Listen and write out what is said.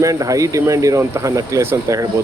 High demand ಇರುವಂತಹ necklace ಅಂತ ಹೇಳ್ಬೋದು.